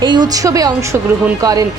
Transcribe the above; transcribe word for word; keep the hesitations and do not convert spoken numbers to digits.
এই উৎসবে অংশগ্রহণ করেন।